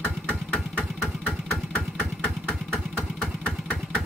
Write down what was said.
(no speech)